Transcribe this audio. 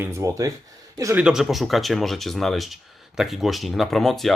Zł. Jeżeli dobrze poszukacie, możecie znaleźć taki głośnik na promocji.